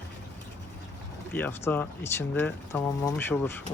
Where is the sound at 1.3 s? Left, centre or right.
Centre.